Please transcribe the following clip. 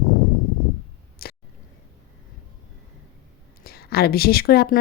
আর বিশেষ করে আপনার।